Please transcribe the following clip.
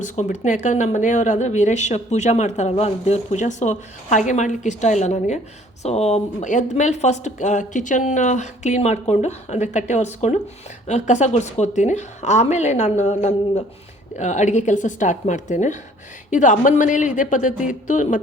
ಗುಡಿಸ್ಕೊಂಡ್ಬಿಡ್ತೀನಿ. ಯಾಕಂದ್ರೆ ನಮ್ಮ ಮನೆಯವರು ಅಂದರೆ ವೀರೇಶ್ ಪೂಜೆ ಮಾಡ್ತಾರಲ್ವ, ದೇವ್ರ ಪೂಜೆ. ಸೊ ಹಾಗೆ ಮಾಡ್ಲಿಕ್ಕೆ ಇಷ್ಟ ಇಲ್ಲ ನನಗೆ. ಸೊ ಎದ್ದ ಮೇಲೆ first kitchen clean ಮಾಡಿಕೊಂಡು, ಅಂದರೆ ಕಟ್ಟೆ ಒರೆಸ್ಕೊಂಡು ಕಸ ಗುಡಿಸ್ಕೋತೀನಿ. ಆಮೇಲೆ ನಾನು ನನ್ನ ಅಡುಗೆ ಕೆಲಸ ಸ್ಟಾರ್ಟ್ ಮಾಡ್ತೇನೆ. ಇದು ಅಮ್ಮನ ಮನೇಲಿ ಇದೇ ಪದ್ಧತಿ ಇತ್ತು. ಮತ್ತು.